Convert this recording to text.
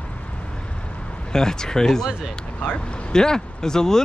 That's crazy. What was it? A carp? Yeah, there's a little.